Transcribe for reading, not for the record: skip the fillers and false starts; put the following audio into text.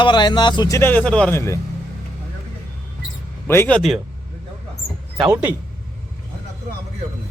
പറഞ്ഞ എന്നാ സ്വിച്ചിന്റെ കേസായിട്ട് പറഞ്ഞില്ലേ? ബ്രേക്ക് കത്തിയോ? ചവിട്ടി.